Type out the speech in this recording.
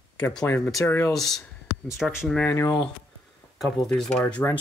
Got plenty of materials, instruction manual, a couple of these large wrench.